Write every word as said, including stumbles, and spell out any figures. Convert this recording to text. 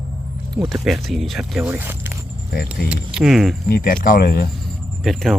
โอ้แต่แปดสี่นี่ชัดเจ๋วเลย แปดสี่ อืม มีแปดเก้าเลยเหรอ แปดเก้า